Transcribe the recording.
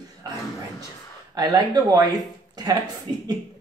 I'm Ranches. I like the voice. Taxi.